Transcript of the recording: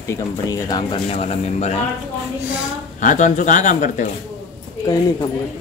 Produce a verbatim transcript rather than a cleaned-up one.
Company का काम करने वाला मेंबर है। हाँ तो अंशु कहाँ काम करते हो? कहीं नहीं काम करता।